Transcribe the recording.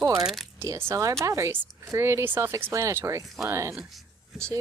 4 DSLR batteries. Pretty self-explanatory. 1, 2,